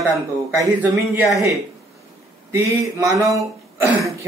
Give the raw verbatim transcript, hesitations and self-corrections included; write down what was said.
आणतो. काही जमीन जी आहे ती मानव.